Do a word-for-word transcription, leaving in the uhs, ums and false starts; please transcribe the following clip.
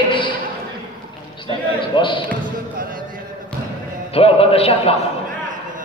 Stand by, boss. twelve on the shot clock.